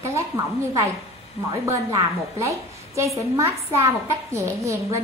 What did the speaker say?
Cái lát mỏng như vậy, mỗi bên là một lát. Trang sẽ massage một cách nhẹ nhàng lên.